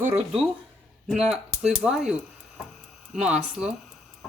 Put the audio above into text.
Сковороду наливаю масло.